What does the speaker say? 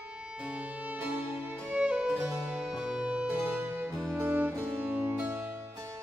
(no speech)